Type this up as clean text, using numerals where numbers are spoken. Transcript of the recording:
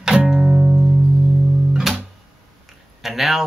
And now